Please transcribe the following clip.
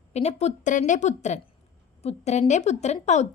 പിന്നെ പുത്രന്റെ പുത്രൻ, പുത്രന്റെ പുത്രൻ.